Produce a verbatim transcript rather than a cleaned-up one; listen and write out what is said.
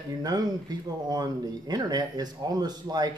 You've known people on the internet, it's almost like